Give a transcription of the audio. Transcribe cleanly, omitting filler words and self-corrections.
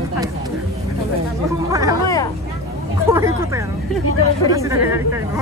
ほんまや。こういうことやろ。私らがやりたいのは。